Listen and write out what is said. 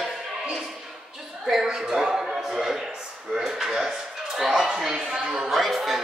He's just very dog aggressive. Good, good, yes. So I'll choose to do a right.